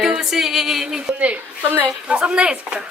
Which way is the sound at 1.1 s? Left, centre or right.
Right.